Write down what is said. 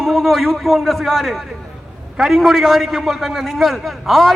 മൂന്നോ യൂത്ത് കോൺഗ്രസുകാര് കരിങ്കൊടി കാണിക്കുമ്പോൾ തന്നെ നിങ്ങൾ ആ